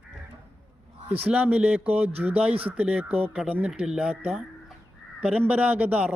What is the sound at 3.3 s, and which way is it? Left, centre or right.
A man's voice, right.